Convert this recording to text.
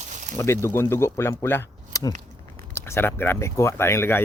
Grabe, dugon-dugo, pulang-pula. Sarap, grabe. Kuha tayong lagay.